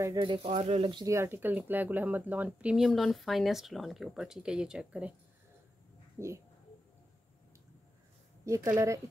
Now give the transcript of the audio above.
एक और luxury article निकला है Gul Ahmed lawn, premium lawn, finest lawn के ऊपर, ठीक है। ये चेक करें, ये कलर है।